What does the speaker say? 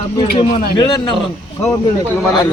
मिळेल ना मग.